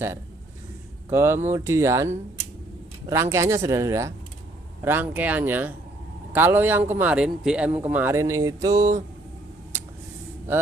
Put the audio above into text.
Kemudian rangkaiannya saudara-saudara, rangkaiannya kalau yang kemarin BM kemarin itu.